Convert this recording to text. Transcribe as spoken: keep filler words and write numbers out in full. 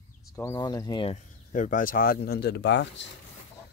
What's going on in here? Everybody's hiding under the box.